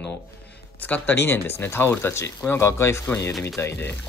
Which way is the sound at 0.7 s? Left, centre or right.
Centre.